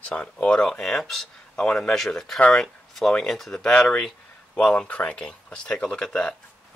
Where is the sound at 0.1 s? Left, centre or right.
Centre.